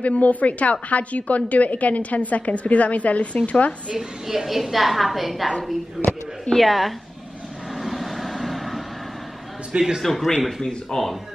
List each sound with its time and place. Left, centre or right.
0.0 s a woman's voice: left
4.3 s a woman's voice: centre
6.0 s speech: centre
6.5 s a woman's voice: centre
7.7 s vehicle: centre
9.7 s a man's voice: right
10.0 s speech: centre
10.6 s speech: left